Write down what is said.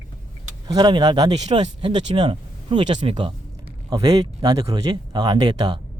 저 사람이 나한테 싫어한다 치면 그런 거 있지 않습니까? 아, 왜 나한테 그러지? 아, 안 되겠다.